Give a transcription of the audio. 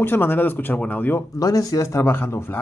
Muchas maneras de escuchar buen audio, no hay necesidad de estar bajando Flash.